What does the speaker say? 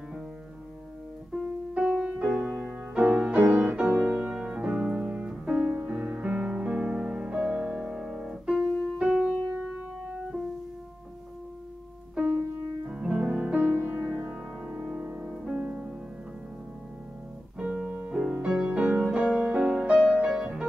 (no speech)